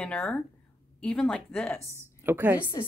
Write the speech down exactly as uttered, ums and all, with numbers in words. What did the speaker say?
Even like this. Okay. This is